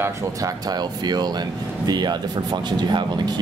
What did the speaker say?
Actual tactile feel and the different functions you have on the